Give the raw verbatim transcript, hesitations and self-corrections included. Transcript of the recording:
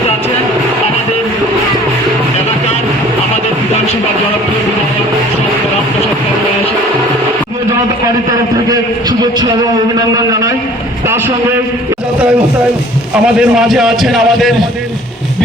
আছেন আমাদের এলাকার, আমাদের বিধানসভার জনপ্রিয় বিধায়ক রামপ্রসাদ মহাশয়। জনতা পার্টির তরফ থেকে শুভেচ্ছা এবং অভিনন্দন জানাই। তার সঙ্গে আমাদের মাঝে আছেন আমাদের।